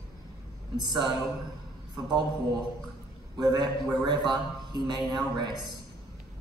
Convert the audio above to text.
And so, for Bob Hawke, wherever he may now rest,